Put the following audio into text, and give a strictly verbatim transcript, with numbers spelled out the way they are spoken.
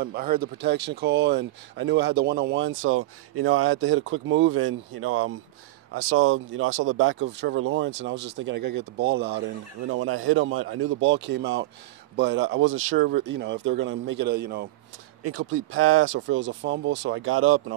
I heard the protection call, and I knew I had the one-on-one, so you know I had to hit a quick move, and you know um, I saw you know I saw the back of Trevor Lawrence, and I was just thinking I gotta get the ball out. And you know when I hit him, I, I knew the ball came out, but I wasn't sure you know if they were gonna make it a you know incomplete pass or if it was a fumble. So I got up and I